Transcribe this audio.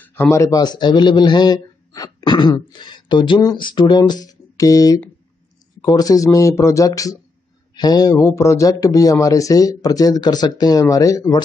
हमारे पास अवेलेबल हैं। तो जिन स्टूडेंट्स के कोर्सेज में प्रोजेक्ट्स हैं वो प्रोजेक्ट भी हमारे से परचेज कर सकते हैं हमारे।